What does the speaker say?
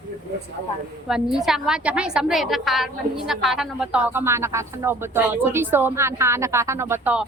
ค่ะวันนี้ช่างว่าจะให้สำเร็จนะคะ วันนี้นะคะ ท่านอบตก็มานะคะ ท่านอบตสุทธิโสมอานทานนะคะ ท่านอบต.